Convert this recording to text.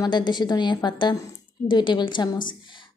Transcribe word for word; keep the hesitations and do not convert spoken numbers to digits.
আমাদের দেশে ধনিয়া পাতা দুই টেবিল চামচ।